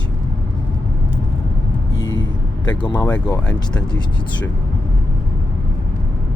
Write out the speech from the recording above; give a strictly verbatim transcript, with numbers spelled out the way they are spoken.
I tego małego N czterdzieści trzy.